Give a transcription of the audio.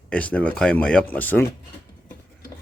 Esneme kayma yapmasın.